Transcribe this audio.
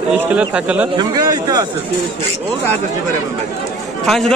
Echkilar, takalar. Kimga aytasiz? Bo'ldi, hozir beraman. Qanchadan?